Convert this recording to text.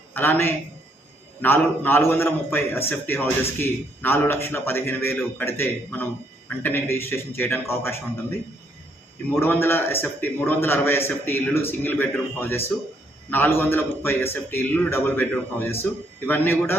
అలానే 430 SFT హౌజెస్కి 4,15,000 కడితే మనం వెంటనే రిజిస్ట్రేషన్ చేయడానికి అవకాశం ఉంటుంది. ఈ 300 SFT, 360 SFT ఇల్లులు single bedroom houses, 430 SFT ఇల్లులు double bedroom houses, ఇవన్నీ కూడా.